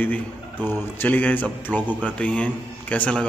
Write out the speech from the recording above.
तो चलिए गाइस अब व्लॉग को करते ही हैं। कैसा लगा?